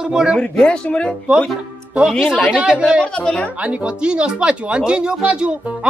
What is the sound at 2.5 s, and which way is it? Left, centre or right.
Speech, centre.